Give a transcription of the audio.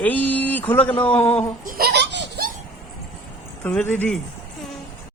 এই খোলো কেন? তুমি রেডি?